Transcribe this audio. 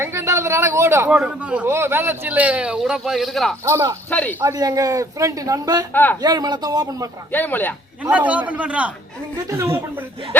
எங்க இருந்தாலும் அந்த நாடகம் ஓடும். ஓடும். ஓ, வேளச்சேரியில உடப்பா இருக்கிறான். ஆமா. சரி. அது எங்க ஃப்ரெண்ட் நண்பன். ஏழு மலை தான் ஓபன் பண்றான். ஏழுமலையா? என்னத்த ஓபன் பண்றான்? இங்க ஓபன் பண்றது.